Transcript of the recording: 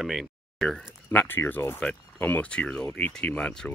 I mean, you're not 2 years old, but almost 2 years old, 18 months or